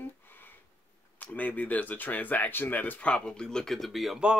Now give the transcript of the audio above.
Maybe there's a transaction that is probably looking to be involved.